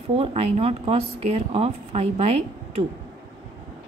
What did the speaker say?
4 I naught cos square of phi by 2.